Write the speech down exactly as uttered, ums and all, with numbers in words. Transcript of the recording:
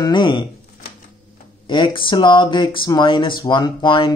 ని x log x minus one point.